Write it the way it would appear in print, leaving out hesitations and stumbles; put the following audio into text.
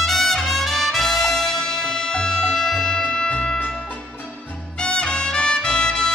(no speech)